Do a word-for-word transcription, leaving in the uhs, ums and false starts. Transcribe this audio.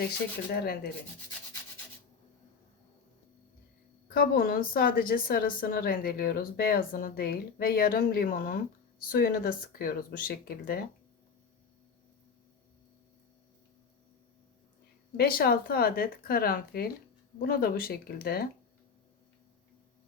Şekilde rendeleyin. Kabuğunun sadece sarısını rendeliyoruz, beyazını değil ve yarım limonun suyunu da sıkıyoruz bu şekilde. beş altı adet karanfil, bunu da bu şekilde.